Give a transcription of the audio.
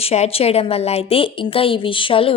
Share చేయడం వల్ల అయితే ఇంకా ఈ విషయాలు.